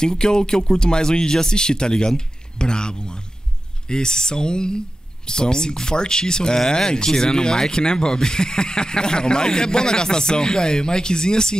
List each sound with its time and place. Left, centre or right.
0.0 s speech: centre